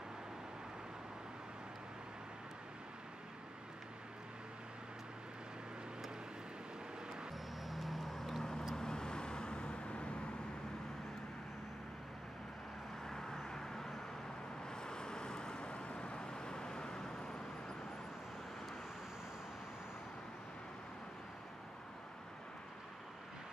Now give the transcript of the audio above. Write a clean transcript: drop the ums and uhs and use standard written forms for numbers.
(no speech)